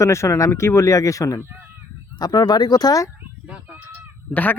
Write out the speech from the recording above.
শোনেন, আমি কি বলি আগে শোনেন। আপনার বাড়ি কোথায়? ঢাকা। ঢাকা।